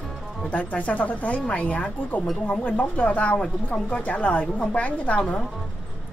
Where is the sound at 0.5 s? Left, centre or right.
Left.